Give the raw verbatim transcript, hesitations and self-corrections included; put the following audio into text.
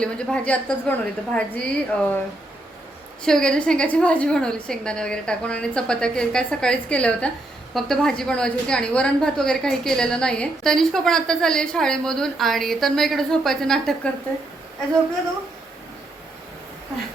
म्हणजे भाजी आत्ताच बनवली, तर भाजी अं, शेवग्याच्या शेंगाची भाजी बनवली, शेंगदाणे वगैरे टाकून, आणि चपात्या के काय सकाळीच केल्या होत्या, फक्त भाजी बनवायची होती आणि वरण भात वगैरे काही केलेलं नाहीये. तनिष्का पण आत्ताच आले शाळेमधून आणि तन्मय इकडे झोपायचं नाटक करतोय. काय झोपला तू?